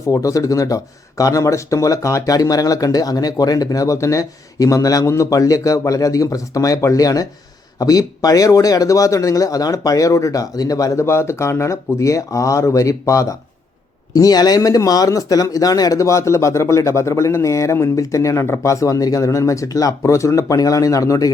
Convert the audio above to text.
Photos എടുക്കുന്നത് കേട്ടോ. കാരണം അവിടെ ഇഷ്ടംപോലെ കാറ്റാടി മരങ്ങളൊക്കെ ഉണ്ട്, അങ്ങനെ കുറേ ഉണ്ട്. പിന്നെ അതുപോലെ തന്നെ ഈ മന്ദലാംകുന്ന് പള്ളിയൊക്കെ വളരെയധികം പ്രശസ്തമായ പള്ളിയാണ്. അപ്പോൾ ഈ പഴയ റോഡ് ഇടത് ഭാഗത്തുണ്ട് നിങ്ങൾ, അതാണ് പഴയ റോഡ് കേട്ടോ. അതിന്റെ വലത് ഭാഗത്ത് കാണുന്നതാണ് പുതിയ 6 വരി പാത. ഇനി അലൈൻമെൻറ്റ് മാറുന്ന സ്ഥലം ഇതാണ് ഇടത് ഭാഗത്തുള്ള ഭദ്രപ്പള്ളി. ഭദ്രപ്പള്ളിന്റെ നേരെ മുൻപിൽ തന്നെയാണ് അണ്ടർപാസ് വന്നിരിക്കുന്നത്. അതിനോടനുബന്ധിച്ചിട്ടുള്ള അപ്രോച്ച് റോഡിന്റെ പണികളാണ് ഈ നടന്നുകൊണ്ടിരിക്കുന്നത്.